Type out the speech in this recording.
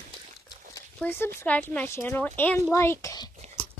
Please subscribe to my channel and like.